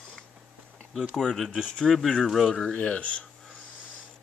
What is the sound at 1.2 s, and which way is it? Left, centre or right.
Speech, centre.